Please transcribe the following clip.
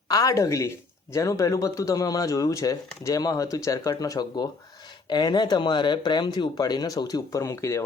આ ઢગલી, જેનું પહેલું પત્તું તમે હમણાં જોયું છે, જેમાં હતું ચરકટનો છગ્ગો, એને તમારે પ્રેમથી ઉપાડીને સૌથી ઉપર મૂકી દેવાનું.